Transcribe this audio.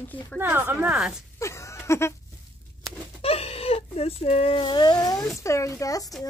No, I'm not. This is Fairy Dust.